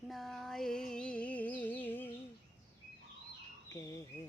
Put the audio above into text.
Nai.